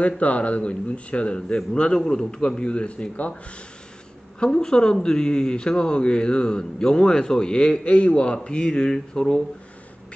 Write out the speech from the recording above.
했다라는 걸 눈치채야 되는데 문화적으로 독특한 비유를 했으니까 한국 사람들이 생각하기에는 영어에서 얘 A와 B를 서로.